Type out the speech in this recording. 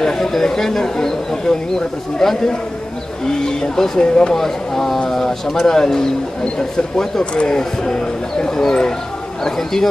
La gente de Heller, que no quedó ningún representante, y entonces vamos a llamar al tercer puesto, que es la gente de Argentino.